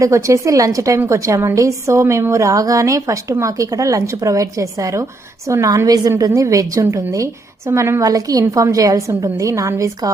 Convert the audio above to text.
ఇక్కడికి వచ్చేసి లంచ్ టైంకి వచ్చామండి. సో మేము రాగానే ఫస్ట్ మాకు ఇక్కడ లంచ్ ప్రొవైడ్ చేశారు. So non veg ఉంటుంది, వెజ్ ఉంటుంది. సో మనం వాళ్ళకి ఇన్ఫార్మ్ చేయాల్సి ఉంటుంది నాన్ వెజ్.